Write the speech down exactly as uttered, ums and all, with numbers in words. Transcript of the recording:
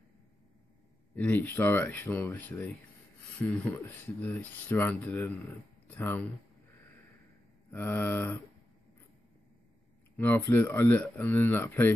In each direction, obviously. Not stranded in the town. Uh, no, I've lived, I lived, and in that place.